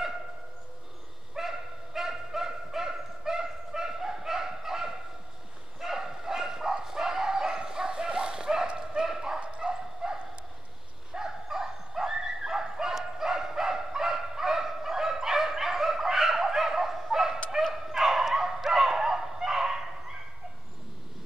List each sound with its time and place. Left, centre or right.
1.3 s dog: centre
5.8 s bow-wow: centre
8.7 s dog: centre
11.1 s bow-wow: centre
17.8 s dog: centre